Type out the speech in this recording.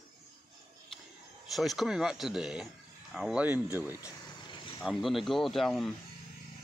So he's coming back today. I'll let him do it. I'm going to go down.